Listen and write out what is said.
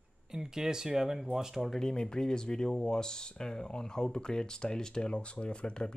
In case you haven't watched already, my previous video was on how to create stylish dialogues for your Flutter.